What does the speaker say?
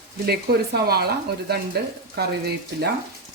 ഇതിലേക്ക് ഒരു സവാള, ഒരു തണ്ട് കറിവേപ്പില.